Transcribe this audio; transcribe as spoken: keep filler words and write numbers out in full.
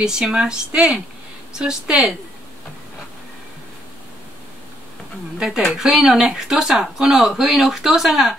しまして、そして、だいたい笛のね太さ、この笛の太さが。